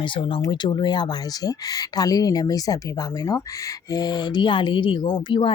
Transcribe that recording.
ဆိုတော့ငွေကြိုလွှဲရပါတယ်ရှင်။ဒါလေးတွေနဲ့မိတ်ဆက်ပေးပါမယ်နော်။အဲဒီဟာလေးတွေကိုပြီးသွား။